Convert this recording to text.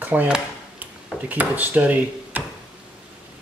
Clamp to keep it steady.